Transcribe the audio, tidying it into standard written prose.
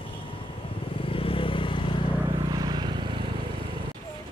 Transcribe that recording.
(no speech)